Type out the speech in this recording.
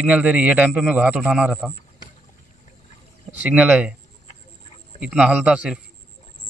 Signal दे रही है, ये टाइम पे मेरे को हाथ उठाना रहता। सिग्नल है, इतना हलता सिर्फ।